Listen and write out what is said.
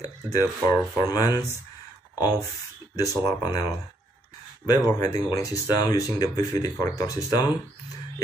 The performance of the solar panel by providing cooling system using the PVD collector system.